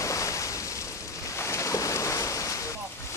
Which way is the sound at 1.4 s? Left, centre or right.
Left.